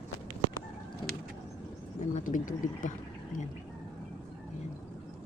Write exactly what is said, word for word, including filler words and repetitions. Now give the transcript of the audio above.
Ayan. May mga tubig-tubig pa. Ayan. Ayan.